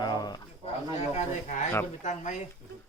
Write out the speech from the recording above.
ขาย ครับ คนไปตั้งไหม